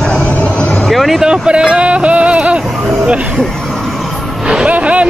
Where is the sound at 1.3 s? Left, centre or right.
Centre.